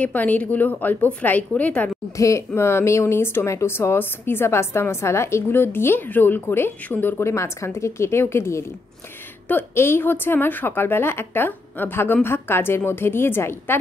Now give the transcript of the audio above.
পনিরগুলো অল্প ফ্রাই করে তার মধ্যে mayonnaise, tomato sauce, pizza pasta masala এগুলো দিয়ে রোল করে সুন্দর করে মাঝখান থেকে কেটে ওকে দিয়ে দিই। তো এই হচ্ছে আমার সকালবেলা একটা ভাগমভাগ কাজের মধ্যে দিয়ে যাই। তার।